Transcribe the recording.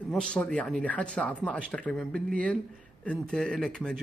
نص يعني لحد الساعة 12 تقريبا بالليل انت لك مجال.